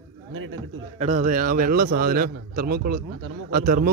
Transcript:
അങ്ങനെ ഇട്ടാ കിട്ടൂല. എടാ അതെ, ആ വെള്ള സാധനം തെർമോക്കോൾ, ആ തെർമോ.